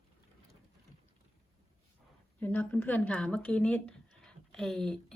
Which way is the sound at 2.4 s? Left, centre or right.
Centre.